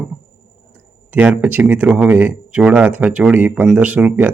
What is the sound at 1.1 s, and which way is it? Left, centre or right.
Speech, centre.